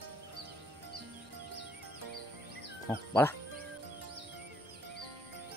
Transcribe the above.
哦，无啦。